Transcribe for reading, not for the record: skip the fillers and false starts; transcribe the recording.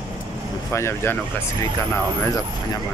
Imefanya vijana kukasirika na wameweza kufanya.